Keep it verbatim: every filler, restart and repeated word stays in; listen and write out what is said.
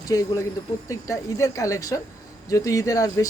এগুলো কিন্তু প্রত্যেকটা ঈদের কালেকশন, যেহেতু ঈদের আর বেশি।